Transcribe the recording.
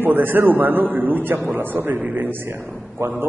De ser humano lucha por la sobrevivencia, ¿no? Cuando